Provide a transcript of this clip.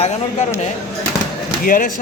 লাগানোর কারণে গিয়ারের।